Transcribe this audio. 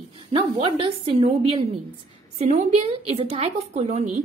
Now what does coenobial means? Coenobial is a type of colony